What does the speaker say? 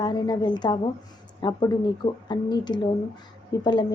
దారిన వెళ్తావో అప్పుడు నీకు అన్నిటిలోనూ విఫలమే.